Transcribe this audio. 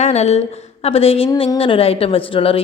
Channel. അപ്പോൾ ഇന്ന് ഇങ്ങനെ ഒരു ഐറ്റം വെച്ചിട്ടുള്ള.